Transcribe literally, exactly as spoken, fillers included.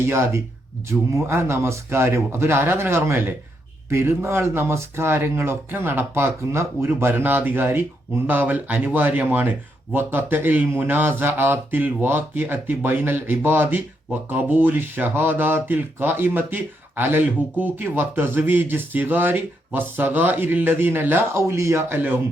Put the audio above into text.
അയ്യാദി, ജുമുഅ നമസ്കാരവും അതൊരു ആരാധന കർമ്മമല്ലേ? പെരുന്നാൾ നമസ്കാരങ്ങളൊക്കെ നടപ്പാക്കുന്ന ഒരു ഭരണാധികാരി ഉണ്ടാവൽ അനിവാര്യമാണ്. വഖത്ഇൽ മുനാസആത്തിൽ വാഖിഅത്തി ബൈനൽ ഇബാദി വഖബൂലി ഷഹാദാത്തിൽ ഖായിമത്തി അലൽ ഹുഖൂഖി വതസ്വീജി സിഗാരി വസ്സഗായിരില്ലദീന ലാ ഔലിയാ ലഹും.